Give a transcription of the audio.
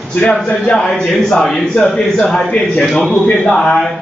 质量增加还减少，颜色变深还变浅，浓度变大还。